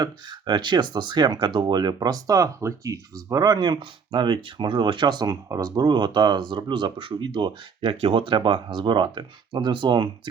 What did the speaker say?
Чисто схемка доволі проста, легкий в збиранні. Навіть, можливо, часом розберу його та зроблю, запишу відео, як його треба збирати. Одним словом,